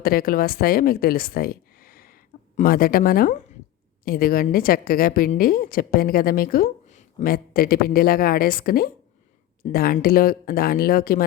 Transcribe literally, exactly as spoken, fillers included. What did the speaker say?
పూతరేకులు వస్తాయో మీకు తెలుస్తాయి. మొదట మనం ఇదిగోండి చక్కగా పిండి చెప్పాను కదా మీకు, మెత్తటి పిండిలాగా ఆడేసుకుని దాంట్లో దానిలోకి మనం.